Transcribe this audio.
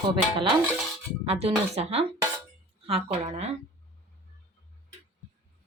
ಹಾಕೋಬೇಕಲ್ಲ, ಅದನ್ನು ಸಹ ಹಾಕ್ಕೊಳ್ಳೋಣ.